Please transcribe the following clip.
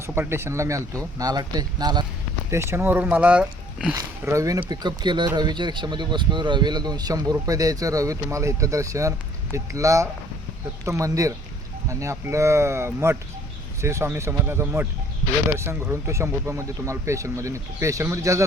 Super स्टेशनला मी आलतो. नाला स्टेशनवरून मला रवीनं पिकअप केलं. रवीच्या रिक्षामध्ये बसलो. रवीला 200 रुपये द्यायचं. रवी तुम्हाला इथं दर्शन, इथला दत्त मंदिर आणि आपलं मठ, श्री स्वामी समर्थाचं मठ, याचं दर्शन घडून तो 100 रुपयामध्ये तुम्हाला स्पेशलमध्ये नेतो. स्पेशलमध्ये ज्या.